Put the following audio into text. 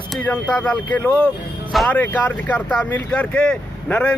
राष्ट्रीय जनता दल के लोग सारे कार्यकर्ता मिलकर के नरेंद्र।